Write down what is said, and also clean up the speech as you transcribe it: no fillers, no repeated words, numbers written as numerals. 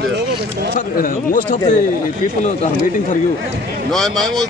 Sir, most of the people are waiting for you. No, I'm.